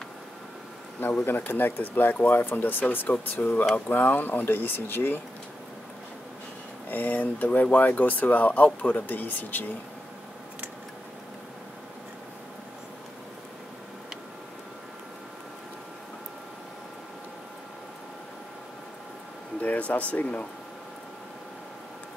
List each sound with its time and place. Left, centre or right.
1.5 s speech: left
6.9 s speech: left
19.6 s speech: left